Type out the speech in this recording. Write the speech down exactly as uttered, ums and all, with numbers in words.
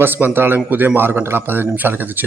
Bus మంత్రాలయంకు ఉదయం ఆరు గంటల పదిహేను నిమిషాలకైతే.